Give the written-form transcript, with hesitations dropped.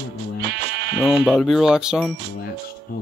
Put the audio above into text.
Relaxed. No, I'm about to be relaxed on. Relaxed.